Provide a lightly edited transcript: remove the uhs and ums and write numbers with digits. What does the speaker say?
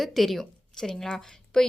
தெரியும். சரிங்களா? இப்போ